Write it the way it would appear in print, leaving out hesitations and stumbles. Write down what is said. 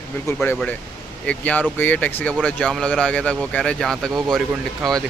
बिल्कुल बड़े बड़े। एक यहाँ रुक गई है टैक्सी का पूरा जाम लग रहा है आगे तक, वो कह रहे हैं जहाँ तक वो गौरीकुंड लिखा हुआ है।